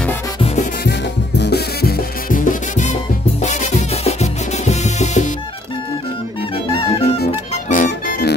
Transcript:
(no speech)